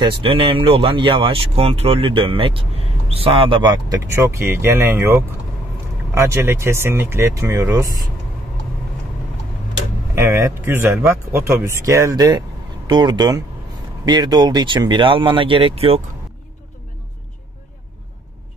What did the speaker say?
Test önemli olan yavaş, kontrollü dönmek. Sağda baktık, çok iyi, gelen yok. Acele kesinlikle etmiyoruz. Evet, güzel, bak otobüs geldi. Durdun. Bir de olduğu için biri almana gerek yok. Niye durdum ben az önce? Böyle yaptım zaten.